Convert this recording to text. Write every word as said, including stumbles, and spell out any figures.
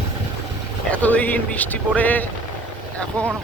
এতদিন বৃষ্টি পড়ে এখন।